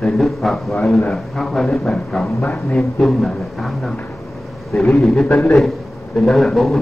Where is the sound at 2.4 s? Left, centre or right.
Left.